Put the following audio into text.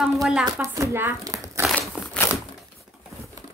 Wala pa sila.